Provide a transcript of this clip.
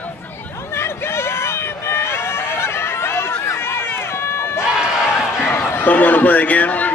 Fumble on the play again.